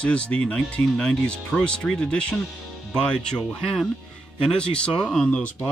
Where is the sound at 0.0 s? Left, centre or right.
Left.